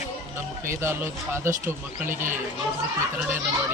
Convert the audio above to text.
ನಮ್ಮ ಕೈಲಾದ ಆದಷ್ಟು ಮಕ್ಕಳಿಗೆ ನೋಟ್ಬುಕ್ ವಿತರಣೆಯನ್ನು ಮಾಡಿ.